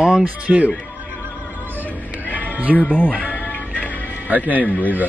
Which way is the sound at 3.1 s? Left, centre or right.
Right.